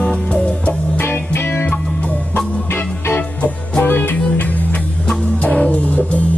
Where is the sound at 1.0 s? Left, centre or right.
Left.